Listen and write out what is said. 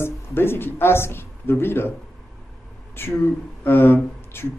Basically ask the reader to